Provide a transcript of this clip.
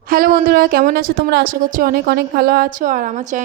Hello বন্ধুরা, কেমন আছো তোমরা? আশা করছি অনেক অনেক ভালো আছো। আর আমার